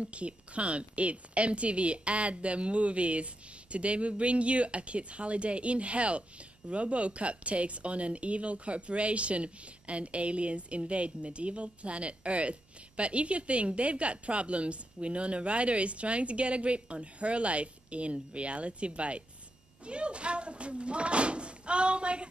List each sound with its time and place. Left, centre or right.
0.0 s a woman's voice: right